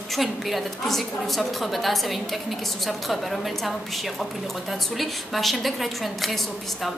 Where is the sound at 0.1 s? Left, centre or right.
Centre.